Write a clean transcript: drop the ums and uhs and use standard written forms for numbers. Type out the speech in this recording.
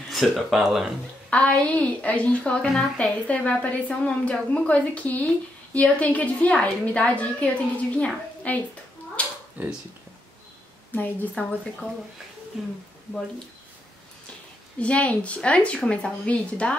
Você tá falando? Aí a gente coloca na testa e vai aparecer o nome de alguma coisa aqui e eu tenho que adivinhar. Ele me dá a dica e eu tenho que adivinhar. É isso. Esse aqui. Na edição você coloca bolinha. Gente, antes de começar o vídeo, dá